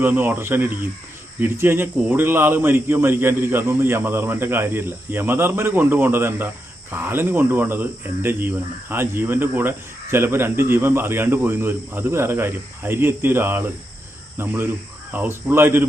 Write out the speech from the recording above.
വന്ന് ഓട്ടോറിക്ഷ ഇടിക്കും. ഇടിച്ചു കഴിഞ്ഞാൽ കൂടെയുള്ള ആൾ മരിക്കുകയോ മരിക്കാണ്ടിരിക്കുകയോ അതൊന്നും യമധർമ്മന്റെ കാര്യമല്ല. യമധർമ്മന് കൊണ്ടുപോകേണ്ടത് എന്താ? കാലന് കൊണ്ടുപോകേണ്ടത് എന്റെ ജീവനാണ്. ആ ജീവന്റെ കൂടെ ചിലപ്പോൾ രണ്ട് ജീവൻ അറിയാണ്ട് പോയിന്ന് വരും, അത് വേറെ കാര്യം. അരി എത്തിയ ഒരാൾ നമ്മളൊരു ഹൗസ്ഫുള്ളായിട്ടൊരു